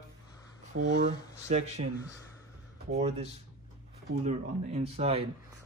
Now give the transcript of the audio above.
Four sections for this cooler on the inside.